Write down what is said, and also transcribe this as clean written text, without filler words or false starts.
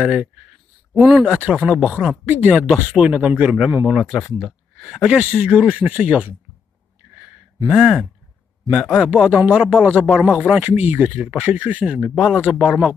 Onun ətrafına baxıram, bir dənə dastoyn adam görmürəm mən onun ətrafında. Əgər siz görürsünüzsə yazın. Mən bu adamlara balaca barmaq vuran kimi iyi götürür. Başa düşürsünüzmü? Balaca barmaq.